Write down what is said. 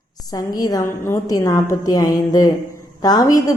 சங்கீதம் 145. தாவீது.